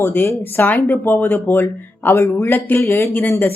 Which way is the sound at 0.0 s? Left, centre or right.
Left.